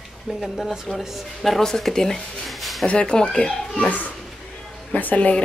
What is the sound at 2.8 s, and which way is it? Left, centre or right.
Speech, left.